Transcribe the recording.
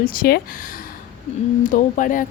চলছে। তো ওপারে।